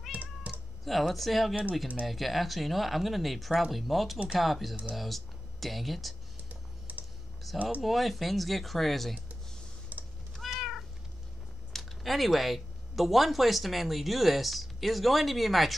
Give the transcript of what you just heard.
So let's see how good we can make it. Actually, you know what? I'm going to need probably multiple copies of those. Dang it. So, boy, things get crazy. Anyway, the one place to mainly do this is going to be my